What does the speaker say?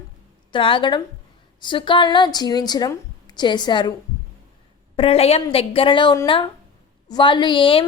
త్రాగడం, సుఖాల్లో జీవించడం చేశారు. ప్రళయం దగ్గరలో ఉన్న వాళ్ళు ఏమీ.